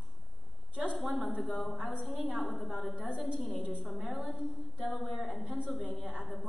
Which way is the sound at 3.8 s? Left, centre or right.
Centre.